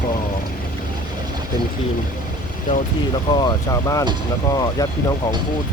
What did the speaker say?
ก็ เป็นทีมเจ้าที่แล้วก็ชาวบ้านแล้วก็ญาติพี่น้องของผู้